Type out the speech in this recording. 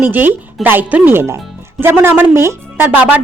নিজেই দায়িত্ব নিয়ে নেয়। যেমন আমার মেয়ে তার বাবার।